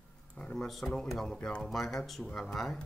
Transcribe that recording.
ဒီမှာစလုံးအယောင်မပြောင်း MySQL.